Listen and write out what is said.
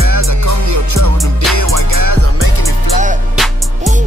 Guys, I come to your truck with them dead white guys, I'm making it fly.